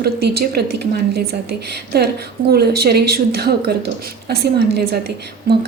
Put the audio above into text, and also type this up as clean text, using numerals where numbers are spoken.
समृद्धीचे प्रतीक मानले जाते, तर गूळ शरीर शुद्ध करतो असे मानले जाते. मग.